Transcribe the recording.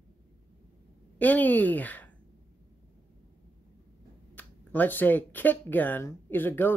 Any, let's say, Kitgun is a go